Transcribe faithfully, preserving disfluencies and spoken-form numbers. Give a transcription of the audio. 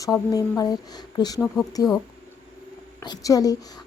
সব মেম্বারের কৃষ্ণ ভক্তি হোক। অ্যাকচুয়ালি।